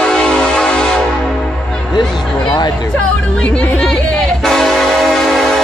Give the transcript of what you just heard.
This is what I do. Totally gonna make it.